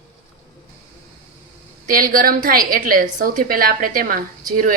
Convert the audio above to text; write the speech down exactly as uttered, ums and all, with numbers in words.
તેલ ગરમ થાય એટલે સૌથી પહેલાં આપણે તેમાં જીરું.